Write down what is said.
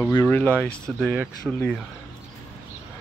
We realized they actually